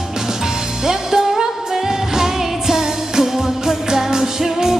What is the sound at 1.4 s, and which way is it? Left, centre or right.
Music, centre.